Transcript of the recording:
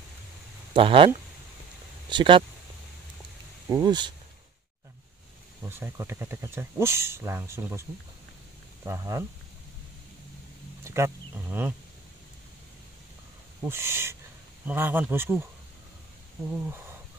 Tahan. Sikat. Us. Bos, saya kodek-kodek aja. Us, langsung bosku. Tahan. Sikat. Us, melawan bosku.